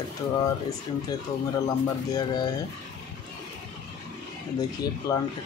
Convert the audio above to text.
तो और स्क्रीन पे तो मेरा नंबर दिया गया है। देखिए प्लांट का।